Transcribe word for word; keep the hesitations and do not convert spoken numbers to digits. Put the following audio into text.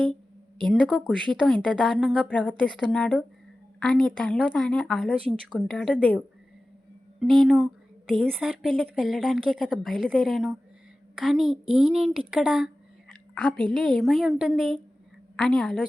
ఎందుకు ఖుషితో ఇంత దారుణంగా ప్రవర్తిస్తున్నాడు అని తనలో తానే ఆలోచించుకుంటాడు దేవ్. నేను దేవ్ సార్ పెళ్ళికి వెళ్ళడానికే కదా బయలుదేరాను, కానీ ఈయనేంటి ఇక్కడ? ఆ పెళ్ళి ఏమై ఉంటుంది అని ఆలో.